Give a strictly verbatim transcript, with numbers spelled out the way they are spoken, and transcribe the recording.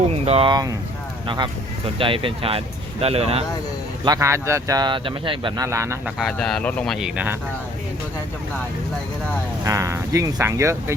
กุ้งดองนะครับ สนใจเป็นไชายได้เลยนะ ได้เลย ราคาจะจะจะไม่ใช่แบบหน้าร้านนะ ราคาจะลดลงมาอีกนะฮะ ใช่เป็นตัวแทนจำหน่ายหรืออะไรก็ได้ อ่า ยิ่งสั่งเยอะก็